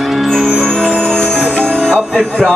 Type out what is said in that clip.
अपने प्राण।